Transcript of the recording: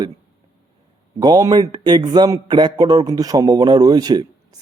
Government exam crack করার কিন্তু সম্ভাবনা রয়েছে।